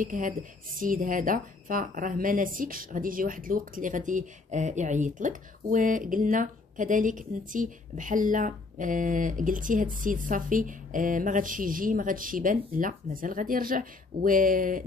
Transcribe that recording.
هذا السيد هذا فراه ما ناسيكش، غادي يجي واحد الوقت اللي غادي يعيط لك. وقلنا كذلك انت بحال قلتي هاد السيد صافي ما غاديش يجي، ما غاديش يبان، لا مازال غادي يرجع.